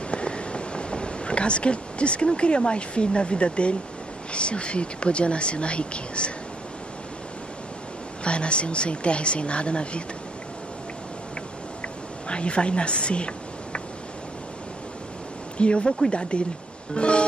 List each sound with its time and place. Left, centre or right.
0.1 s a sound: left
4.3 s speech: left
8.2 s speech: left
12.3 s speech: left
15.5 s speech: left